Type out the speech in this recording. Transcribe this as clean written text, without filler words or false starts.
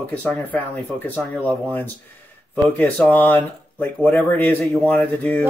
Focus on your family, focus on your loved ones, focus on like whatever it is that you wanted to do.